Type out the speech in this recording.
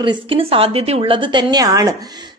റിസ്കിന് സാധ്യതയുള്ളത് തന്നെയാണ്.